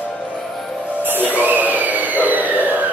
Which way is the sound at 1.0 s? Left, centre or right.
Right.